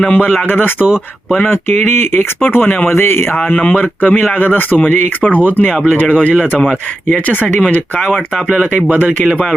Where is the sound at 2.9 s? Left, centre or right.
Left.